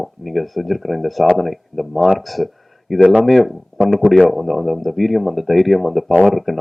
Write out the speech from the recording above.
நீங்கள் செஞ்சிருக்கிற இந்த சாதனை, இந்த மார்க்ஸ், இது எல்லாமே பண்ணக்கூடிய அந்த வீரியம், அந்த தைரியம், அந்த பவர் இருக்கு.